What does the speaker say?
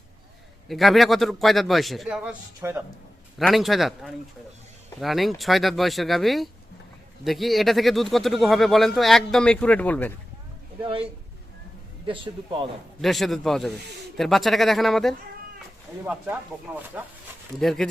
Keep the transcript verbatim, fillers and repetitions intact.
এই গাভীরা কত, কয় দাঁত বয়সের? এটা আবার ছয় দাঁত। রানিং ছয় দাঁত? রানিং ছয় দাঁত। রানিং ছয় দাঁত বয়সের গাভী। দেখি এটা থেকে দুধ কতটুকু হবে বলেন তো, একদম একুরেট বলবেন। এটা ভাই দেড়শো দুধ পাওয়া যাবে। দেড়শো দুধ পাওয়া যাবে। তার বাচ্চাটাকে দেখেন আমাদের। এই যে বাচ্চা, বকনা বাচ্চা। দেড় কেজি।